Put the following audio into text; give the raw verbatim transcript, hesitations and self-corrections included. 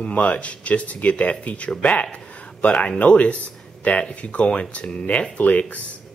Much just to get that feature back. But I noticed that if you go into Netflix,